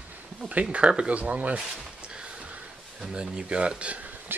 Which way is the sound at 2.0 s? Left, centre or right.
Right.